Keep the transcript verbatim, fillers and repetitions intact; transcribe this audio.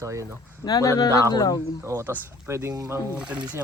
So, ayun, no. Na Walang dahon. nalalaglag. Oo, tas pwedeng ang tendency niya.